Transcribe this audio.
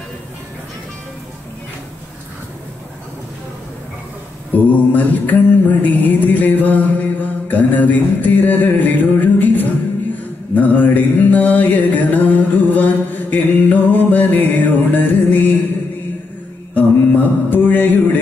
ഓമൽ കൺമണി ഇതിലെ വാ, കനവിൻ തിരകളിൽ ഒഴുകി വാ, നാടിൻ നായകനാകുവാൻ എന്നോമനെ ഉണര് നീ. അമ്മ പുഴയുടെ.